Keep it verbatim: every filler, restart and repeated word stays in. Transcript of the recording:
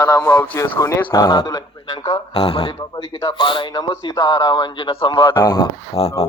స్నానము అవి చేసుకుని స్నానాదులు అయిపోయినాక మళ్ళీ భగవద్గీత పారాయణము, సీతారామాంజన సంవాదము. ఆహా, ఆహా.